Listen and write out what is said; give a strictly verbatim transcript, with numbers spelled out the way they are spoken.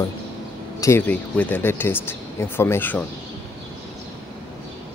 T V with the latest information.